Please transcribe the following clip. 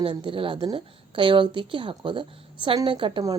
ಅಂತೀರಲ್ಲ, ಅದನ್ನು ಕೈಯೊಳಗೆ ತಿಕ್ಕಿ ಹಾಕೋದು. ಸಣ್ಣ ಕಟ್.